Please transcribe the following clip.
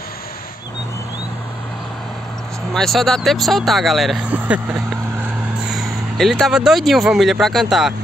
Mas só dá tempo de soltar, galera. Ele tava doidinho, família, pra cantar.